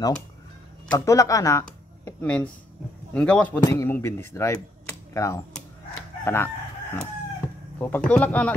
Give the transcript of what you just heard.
No? Pagtulak ana, it means ning gawas pud ning imong Bendix drive. Kana oh. Kana, no? So pagtulak ana.